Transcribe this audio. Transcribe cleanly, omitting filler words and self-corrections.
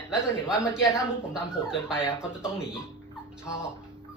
แล้วจะเห็นว่าเมื่อกี้ถ้ามุกผมทำหกเกินไปครับเขาจะต้องหนี ชอบ